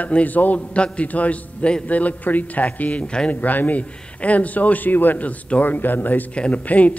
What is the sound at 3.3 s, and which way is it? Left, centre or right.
A man's voice, left.